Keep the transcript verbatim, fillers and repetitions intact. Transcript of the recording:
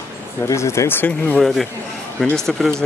Die Residenz hinten, wo ja die Ministerpräsidentin.